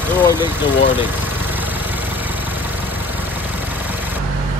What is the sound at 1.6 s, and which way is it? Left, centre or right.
Vehicle, centre.